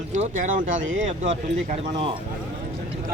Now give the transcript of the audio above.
తేడా ఉంటుంది, ఎద్దు అట్టుంది కానీ మనం.